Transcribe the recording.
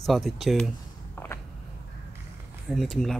សល់តែជើងហើយនឹងចម្លាក់។